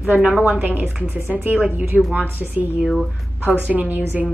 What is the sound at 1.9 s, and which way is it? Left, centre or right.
Speech, centre.